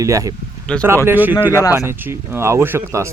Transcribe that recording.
आहे. तर आपल्या शेतीला पाण्याची आवश्यकता असते.